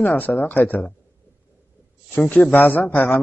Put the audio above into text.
Narsadan qaytaradi. Chunki ba'zan payg'ambar.